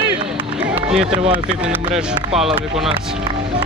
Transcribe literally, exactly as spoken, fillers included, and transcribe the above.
Nije trebalo klikniti na mrežu, pala bi konec.